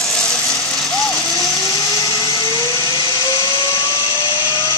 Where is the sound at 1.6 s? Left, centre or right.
Left.